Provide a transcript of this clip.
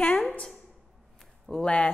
Last.